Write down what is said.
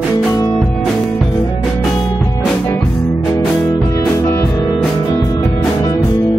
(no speech)